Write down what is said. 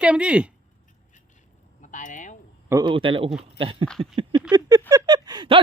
แก้มันดิ มันตายแล้ว เออ เออ ตายแล้ว โอ้โห ตาย